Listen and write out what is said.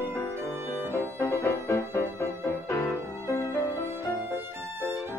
(no speech)